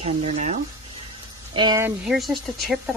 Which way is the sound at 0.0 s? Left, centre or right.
Right.